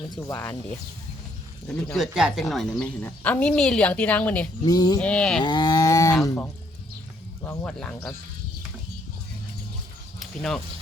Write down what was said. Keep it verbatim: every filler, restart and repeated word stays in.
มันสิหวานดี แต่มันเจือดจ้าจังหน่อยนะแม่เห็นนะ อ่ะมีมีเหลืองตีนางมื้อนี่ มี แน่ แม่น ของว่างวดหลังกันพี่น้อง